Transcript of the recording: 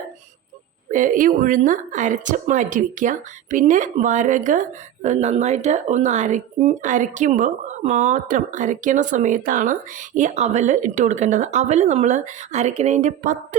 ഈ ഉഴുന്ന് അരച്ച് മാറ്റി വയ്ക്കുക. പിന്നെ വരക് നന്നായിട്ട് ഒന്ന് അരയ്ക്കുമ്പോൾ മാത്രം, അരയ്ക്കണ സമയത്താണ് ഈ അവൽ ഇട്ട് കൊടുക്കേണ്ടത്. അവൽ നമ്മൾ അരയ്ക്കണതിന്റെ 10